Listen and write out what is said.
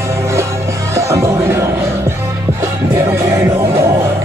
I'm going on. They don't care no more.